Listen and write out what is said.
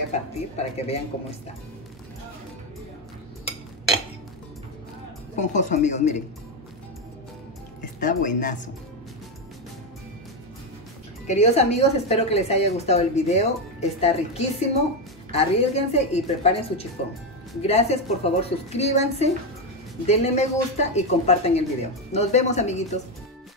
A partir para que vean cómo está. Esponjoso, amigos, miren. Está buenazo. Queridos amigos, espero que les haya gustado el video. Está riquísimo. Arriésguense y preparen su chifón. Gracias, por favor, suscríbanse, denle me gusta y compartan el video. Nos vemos, amiguitos.